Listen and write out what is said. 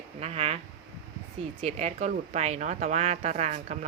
นะคะ47แอดก็หลุดไปเนาะแต่ว่าตารางกำลัง